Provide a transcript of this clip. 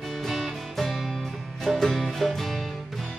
(no speech)